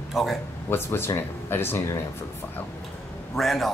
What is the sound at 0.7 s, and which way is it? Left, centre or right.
Speech, left.